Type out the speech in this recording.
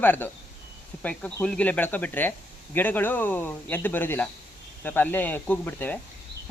ಬಾರ್ದು. ಸ್ವಲ್ಪ ಹುಲ್ಗಿಲ್ಲ ಬೆಳ್ಕೊಬಿಟ್ರೆ ಗಿಡಗಳು ಎದ್ದು ಬರೋದಿಲ್ಲ, ಸ್ವಲ್ಪ ಅಲ್ಲೇ ಕೂಗ್ಬಿಡ್ತೇವೆ.